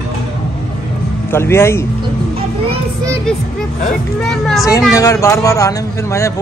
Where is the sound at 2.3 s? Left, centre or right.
Right.